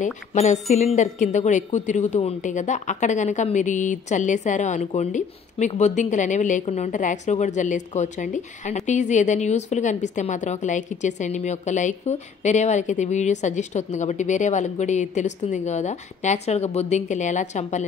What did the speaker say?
మన సిలిండర్ కింద కూడా ఎక్కువ తిరుగుతూ ఉంటాయి కదా, అక్కడ కనుక మీరు చల్లేశారు అనుకోండి, మీకు బొద్దింకలు అనేవి లేకుండా ఉంటే ర్యాక్స్లో కూడా జల్లేసుకోవచ్చు అండి. అండ్ ప్లీజ్ ఏదైనా యూస్ఫుల్గా అనిపిస్తే మాత్రం ఒక లైక్ ఇచ్చేసేయండి. మీ యొక్క లైక్ వేరే వాళ్ళకైతే వీడియో సజెస్ట్ అవుతుంది కాబట్టి వేరే వాళ్ళకి కూడా తెలుస్తుంది కదా న్యాచురల్గా బొద్దింకలు ఎలా చంపాలి.